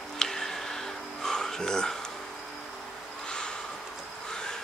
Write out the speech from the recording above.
So.